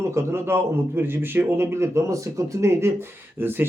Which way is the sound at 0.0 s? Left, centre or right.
Right.